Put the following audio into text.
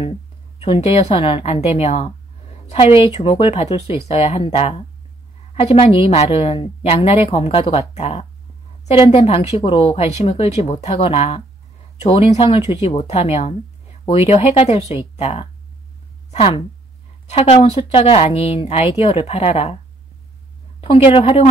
존재여서는 안 되며 사회의 주목을 받을 수 있어야 한다. 하지만 이 말은 양날의 검과도 같다. 세련된 방식으로 관심을 끌지 못하거나 좋은 인상을 주지 못하면 오히려 해가 될 수 있다. 3. 차가운 숫자가 아닌 아이디어를 팔아라. 통계를 활용하는